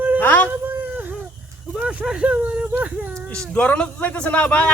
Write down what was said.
হ্যাঁ, ইস, ডরানো তো যাইতেছে না ভাই।